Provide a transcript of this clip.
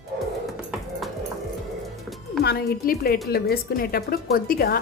మనం ఇడ్లీ ప్లేట్లో వేసుకునేటప్పుడు కొద్దిగా